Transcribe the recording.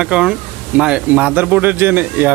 কারণ মাদারবোর্ডের যে